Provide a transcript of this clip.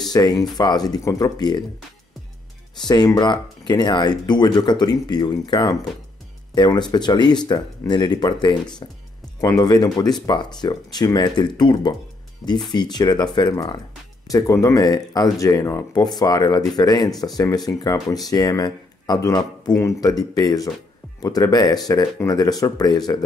Sei in fase di contropiede, sembra che ne hai due giocatori in più in campo. È uno specialista nelle ripartenze. Quando vede un po' di spazio ci mette il turbo, difficile da fermare. Secondo me al Genoa può fare la differenza se messo in campo insieme ad una punta di peso. Potrebbe essere una delle sorprese.